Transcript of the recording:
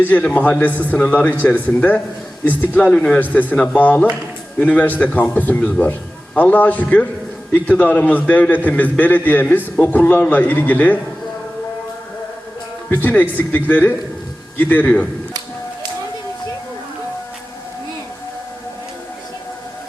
Ceceli Mahallesi sınırları içerisinde İstiklal Üniversitesi'ne bağlı üniversite kampüsümüz var. Allah'a şükür iktidarımız, devletimiz, belediyemiz okullarla ilgili bütün eksiklikleri gideriyor.